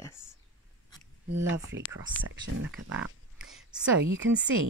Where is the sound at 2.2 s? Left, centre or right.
Right.